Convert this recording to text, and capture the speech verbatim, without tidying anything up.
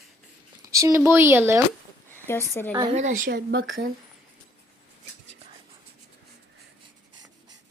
Şimdi boyayalım. Gösterelim. Arkadaşlar bakın.